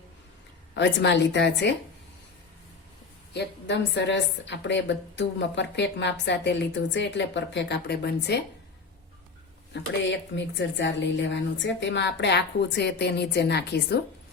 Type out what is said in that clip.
અજમા લીધા છે. એકદમ સરસ આપણે બધું પરફેક્ટ માપ સાથે લીધું છે, એટલે પરફેક્ટ આપણે બનશે. આપણે એક મિક્સર જાર લઈ લેવાનું છે, તેમાં આપણે આખું છે તે નીચે નાખીશું.